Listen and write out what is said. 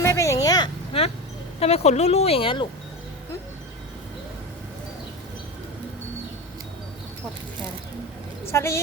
ไม่เป็นอย่างเงี้ยฮะทำไมขนลู่ๆอย่างเงี้ยลูก หึ โคตรแค่ ชาลี